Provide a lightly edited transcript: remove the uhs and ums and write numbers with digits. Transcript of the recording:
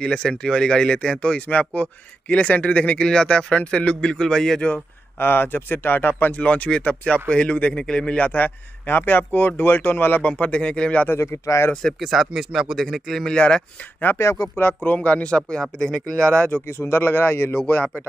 Keyless entry वाली गाड़ी लेते हैं तो इसमें आपको कीलेस एंट्री देखने के लिए जाता है। फ्रंट से लुक बिल्कुल वही है जो जब से टाटा पंच लॉन्च हुई है तब से आपको यही लुक देखने के लिए मिल जाता है। यहाँ पे आपको डुअल टोन वाला बम्पर देखने के लिए मिल जाता है जो कि ट्रायर और शेप के साथ में इसमें आपको देखने के लिए मिल जा रहा है। यहाँ पे आपको पूरा क्रोम गार्निश आपको यहाँ पे देखने के लिए जा रहा है जो कि सुंदर लग रहा है। ये लोगो यहाँ पे।